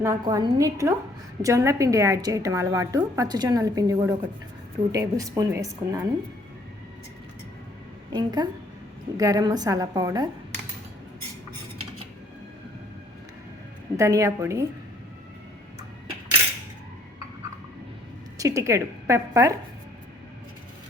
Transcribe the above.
నాకు అన్నిట్లో జొన్న పిండి యాడ్ చేయటం అలవాటు. పచ్చజొన్నల పిండి కూడా ఒక 2 టేబుల్ స్పూన్ వేసుకున్నాను. ఇంకా గరం మసాలా పౌడర్, ధనియా పొడి, చిటికెడు పెప్పర్.